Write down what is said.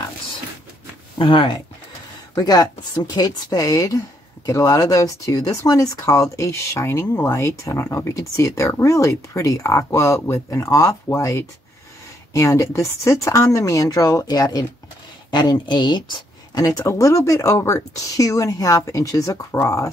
All right, we got some Kate Spade. Get a lot of those too. This one is called a Shining Light. I don't know if you can see it there. Really pretty aqua with an off-white. And this sits on the mandrel at an 8. And it's a little bit over 2.5 inches across.